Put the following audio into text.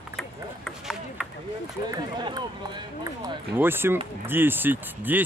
8-10.